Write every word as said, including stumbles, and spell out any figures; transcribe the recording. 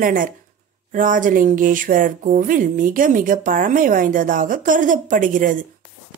உள்ளனர். ராஜலிங்கேஸ்வரர் கோவில் மிக மிக பழமை வாய்ந்ததாக கருதப்படுகிறது.